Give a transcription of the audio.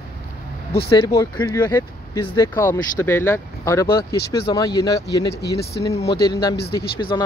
Bu Seriboy Clio hep bizde kalmıştı beyler. Araba hiçbir zaman yenisinin modelinden bizde hiçbir zaman.